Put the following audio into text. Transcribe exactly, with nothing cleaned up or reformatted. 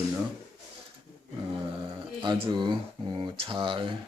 어, 아주 어, 잘.